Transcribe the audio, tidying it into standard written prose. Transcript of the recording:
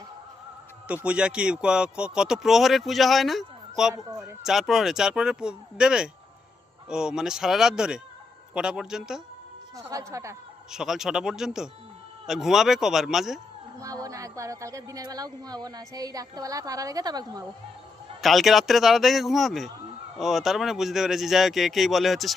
তো পূজা কি কত প্রহরের পূজা হয় না? চার প্রহরে। চার প্রহরে দেবে? ও মানে সারা রাত ধরে কটা পর্যন্ত? সকাল 6টা। সকাল 6টা পর্যন্ত। তা ঘুমাবে কবার মাঝে? ঘুমাবো না একবারও, কালকে দিনের বেলাও ঘুমাবো না, সেই রাত্রেবেলা তারা দেখে তারপর ঘুমাবো। কালকে রাত্রে তারা দেখে ঘুমাবে? ও তার মানে বুঝতে পেরেছি। যাই হোক, একেই বলে হচ্ছে।